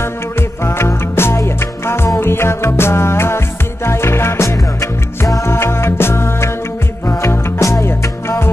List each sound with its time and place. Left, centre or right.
0.0 s music: left